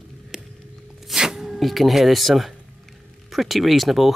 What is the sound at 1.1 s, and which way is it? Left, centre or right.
Speech, centre.